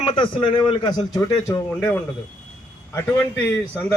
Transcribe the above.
మతస్థులు అనే వాళ్ళకి అసలు చోటే ఉండదు. అటువంటి.